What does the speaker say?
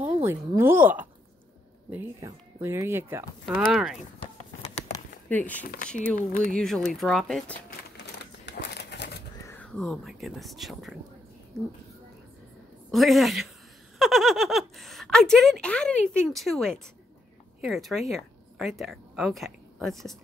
Holy moly. There you go. There you go. All right. She will usually drop it. Oh my goodness, children. Look at that. I didn't add anything to it. Here, it's right here. Right there. Okay. Let's just.